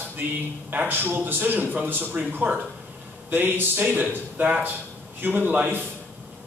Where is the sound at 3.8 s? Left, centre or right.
Right.